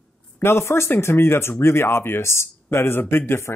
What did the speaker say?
Now, the first thing to me that's really obvious that is a big difference